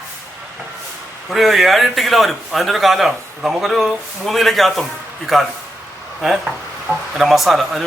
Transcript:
ഒരു 7-8 കിലോ വരും അതിന്റെ ഒരു കാലാണ്. നമുക്കൊരു 3 കിലോയ്ക്കകത്തുണ്ട് ഈ കാല്. പിന്നെ മസാല അതിന്.